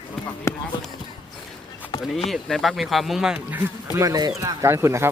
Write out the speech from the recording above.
ตอนนี้นายปักมีความมุ่งมั่น มุ่งมั่นในการขุดนะครับ